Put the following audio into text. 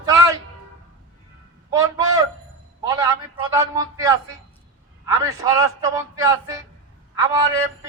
চাই। কোন ভোট? বলে আমি প্রধানমন্ত্রী আছি, আমি স্বরাষ্ট্রমন্ত্রী আছি, আমার এমপি।